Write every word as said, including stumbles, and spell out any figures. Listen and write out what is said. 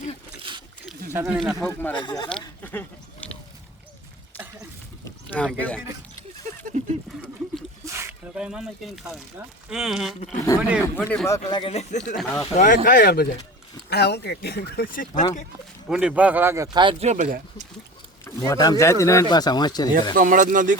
ચટણીના ઠોક મારે ગયા હતા. આમ બધા. કઈ મામા કેમ ખાવે કા? મને મને ભાગ લાગે ને. તો એ ખાય બધા. હા, હું કે હા, ભૂંડી ભાગ લાગે, ખાય જ છે બધા. મોઢામાં જાતી નહીં, પાછા હોશિયારી કરે. એક તો મળદનો દીકરો.